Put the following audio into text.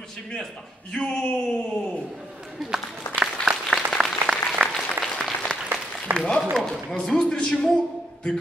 Место. Ю! І раптом назустріч йому.